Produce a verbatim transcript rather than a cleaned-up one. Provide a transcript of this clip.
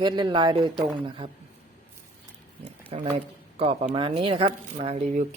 ฟซเล่นไลน์โดยตรงนะครับ เนี่ยข้างในก็ประมาณนี้นะครับ มารีวิว